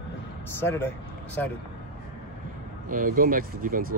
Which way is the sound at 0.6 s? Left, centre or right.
Centre.